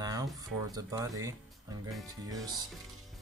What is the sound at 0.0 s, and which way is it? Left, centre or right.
Speech, centre.